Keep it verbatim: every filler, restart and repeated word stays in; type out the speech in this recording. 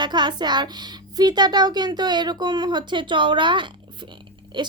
লেখা আছে। আর ফিতাটাও কিন্তু এরকম হচ্ছে চওড়া।